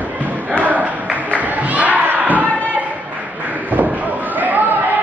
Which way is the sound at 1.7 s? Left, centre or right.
Right.